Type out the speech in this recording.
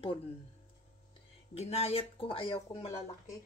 Ginayat ko, ayaw kong malalaki.